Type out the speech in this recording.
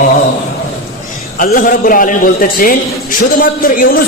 আল্লাহ রাব্বুল আলামিন বলতেছেন, শুধুমাত্র ইউনুস।